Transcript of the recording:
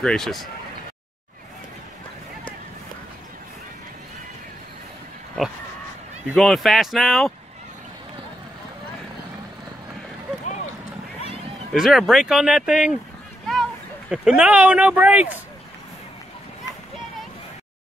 Gracious. Oh, you going fast now? Is there a brake on that thing? No. No, no brakes.